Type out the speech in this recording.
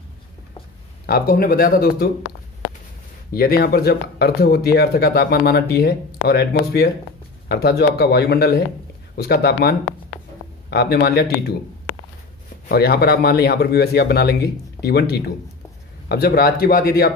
आपको हमने बताया था दोस्तों, यदि यहाँ पर जब अर्थ होती है, अर्थ का तापमान माना T है और एटमॉस्फेयर अर्थात जो आपका वायुमंडल है उसका तापमान आपने मान लिया T2, और यहाँ पर आप मान लें, यहाँ पर भी वैसे ही आप बना लेंगे T1 T2। अब जब रात की बात यदि आप